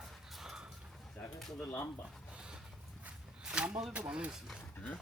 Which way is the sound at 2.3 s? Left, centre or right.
Centre.